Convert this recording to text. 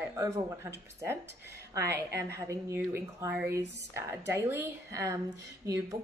Over 100%. I am having new inquiries daily, new